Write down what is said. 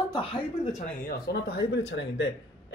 쏘나타 하이브리드 차량이에요. 쏘나타 하이브리드 차량인데.